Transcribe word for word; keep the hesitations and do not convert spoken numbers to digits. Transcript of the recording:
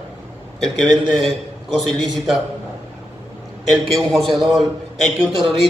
El que vende cosas ilícitas, el que es un joseador, el que es un terrorista.